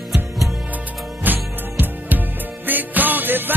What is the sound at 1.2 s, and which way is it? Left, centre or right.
Music, right.